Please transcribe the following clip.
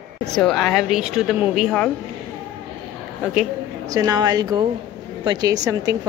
So I have reached to the movie hall. Okay, so now I'll go purchase something.